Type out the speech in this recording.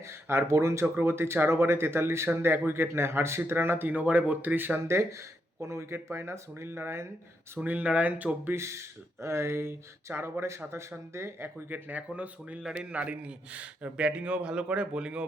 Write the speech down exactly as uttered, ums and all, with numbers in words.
আর বরুণ চক্রবর্তী চার ওভারে তেতাল্লিশ রান দিয়ে এক উইকেট নেয়। হর্ষিত রানা তিন ওভারে বত্রিশ রান দিয়ে কোনো উইকেট পায় না। সুনীল নারায়ণ সুনীল নারায়ণ চব্বিশ এই চার ওভারে সাতাশ রান দিয়ে এক উইকেট নেয়। এখনও সুনীল নারায়ণ নাড়েনি, ব্যাটিংয়েও ভালো করে, বোলিংয়েও।